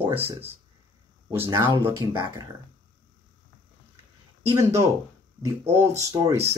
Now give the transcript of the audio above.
Horses, was now looking back at her. Even though the old stories